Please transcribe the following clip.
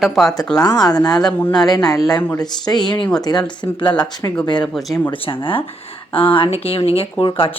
பார்த்துக்கலாம். அதனால் முன்னாலே நான் எல்லாம் முடிச்சுட்டு ஈவினிங் பார்த்திங்கன்னா சிம்பிளாக லக்ஷ்மி குபேர பூஜையும் முடித்தாங்க. அன்றைக்கி ஈவினிங்கே கூழ் காய்ச்சி.